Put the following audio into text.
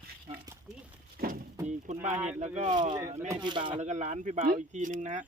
มีคุณป้าเห็ดแล้วก็แม่พี่บ่าวแล้วก็หลานพี่บ่าวอีกทีนึงนะฮะ